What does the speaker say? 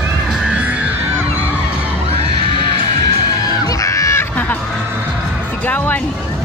Sigawan.